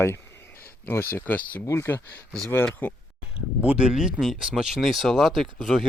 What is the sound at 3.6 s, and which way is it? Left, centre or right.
Speech, right.